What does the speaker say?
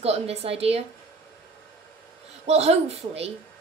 Got him this idea. Well, hopefully.